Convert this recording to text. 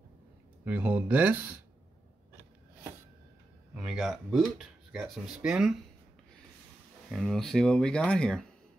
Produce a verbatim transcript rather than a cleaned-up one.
We hold this, and we got boot, it's got some spin, and we'll see what we got here.